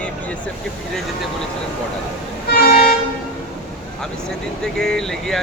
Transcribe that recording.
বিএসএফকে ফিরে যেতে বলেছিলেন বর্ডারে। আমি সেদিন থেকে লেগে।